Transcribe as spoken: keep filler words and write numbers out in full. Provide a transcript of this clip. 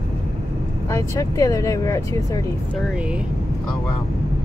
I checked the other day, we were at two thirty-three. Oh, wow.